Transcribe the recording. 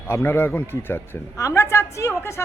আপনারা এখন কি চাচ্ছেন? আমরা চাচ্ছি ওকে।